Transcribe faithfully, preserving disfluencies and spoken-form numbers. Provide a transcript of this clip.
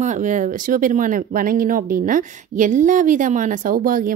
சிவபெருமானை வணங்கினோம் அப்படின்னா எல்லா விதமான சௌபாகியம்.